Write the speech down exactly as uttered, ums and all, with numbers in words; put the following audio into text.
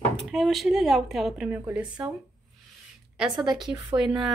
Aí eu achei legal ter ela pra minha coleção. Essa daqui foi na